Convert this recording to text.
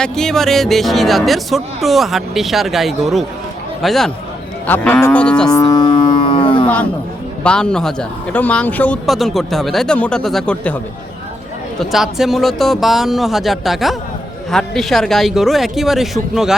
একেবারে দেশি জাতের ছোট্ট হাড্ডিসার গাই গরু। ভাইজান, আপনারটা কত চাচ্ছেন? 52,000। এটা মাংস উৎপাদন করতে হবে, তাই তো? মোটা তাজা করতে হবে। তো চাচ্ছে মূলত 52,000 টাকা। হাড্ডিসার গাই গরু, একেবারে শুকনো গাই।